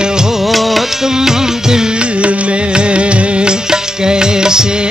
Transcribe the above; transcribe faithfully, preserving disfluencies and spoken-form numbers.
हो तुम दिल में, कैसे।